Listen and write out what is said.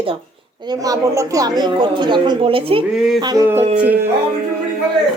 দাও। এই যে মা বললো কি আমি করছি, যখন বলেছি আমি করছি।